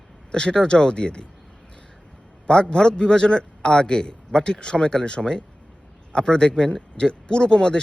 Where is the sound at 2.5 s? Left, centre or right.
Left.